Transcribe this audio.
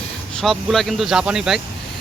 সবগুলা কিন্তু জাপানি বাইক।